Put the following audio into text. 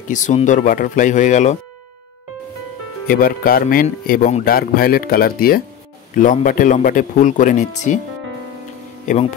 কি সুন্দর বাটারফ্লাই হয়ে গেল। এবার কারমেন এবং dark violet colour দিয়ে লম্বাটে লম্বাটে ফুল করে নিচ্ছি এবং।